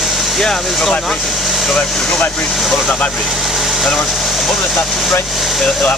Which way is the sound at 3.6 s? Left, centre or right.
Centre.